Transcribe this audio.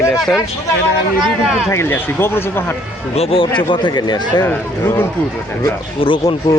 নিয়ে আসছেন? আমি রুকুনপুর থেকে নিয়ে আসছি, গোবরচোপা হাট। গোবরচোপা থেকে নিয়ে আসছেন? রুকুনপুর। রোকনপুর।